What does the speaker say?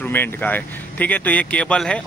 Instrument का है, ठीक है। तो ये केबल है।